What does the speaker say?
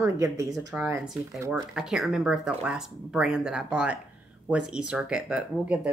I'm gonna give these a try and see if they work. I can't remember if the last brand that I bought was eCircuit, but we'll give